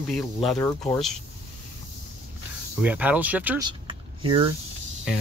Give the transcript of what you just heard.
Be leather, of course. We have paddle shifters here.